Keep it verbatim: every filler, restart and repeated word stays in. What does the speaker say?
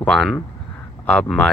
One of my.